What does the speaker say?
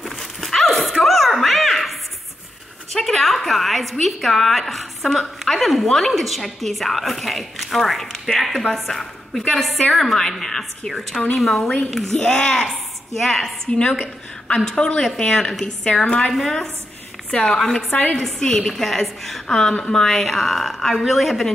Oh, score masks! Check it out, guys. We've got some, I've been wanting to check these out. Okay, all right, back the bus up. We've got a ceramide mask here, TonyMoly. Yes, yes. You know, I'm totally a fan of these ceramide masks. So I'm excited to see because I really have been